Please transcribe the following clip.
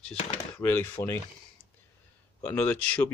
Which is really funny. Got another chubby.